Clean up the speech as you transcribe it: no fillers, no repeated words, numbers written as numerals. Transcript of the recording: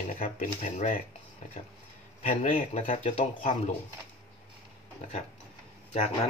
นะครับเป็นแผ่นแรกนะครับแผ่นแรกนะครับจะต้องคว่ำลง นะครับ จากนั้น